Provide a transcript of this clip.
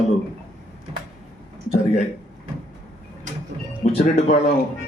జరిగాయి. బుచ్చిరెడ్డిపాళెం.